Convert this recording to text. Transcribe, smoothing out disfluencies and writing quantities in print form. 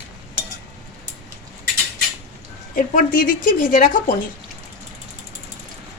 এরপর দিয়ে দিচ্ছি ভেজে রাখা পনির।